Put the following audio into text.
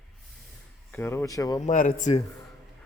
Короче, в Америці.